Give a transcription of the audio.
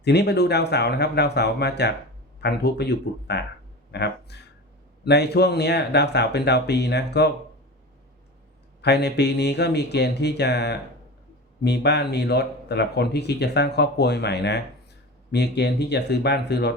ทีนี้ไปดูดาวเสาร์นะครับ ดาวเสาร์มาจากพันธุไปอยู่ปุตตะนะครับ ในช่วงนี้ดาวเสาร์เป็นดาวปีนะก็ ภายในปีนี้ก็มีเกณฑ์ที่จะ มีบ้านมีรถสำหรับคนที่คิดจะสร้างครอบครัวใหม่นะ มีเกณฑ์ที่จะซื้อบ้านซื้อรถ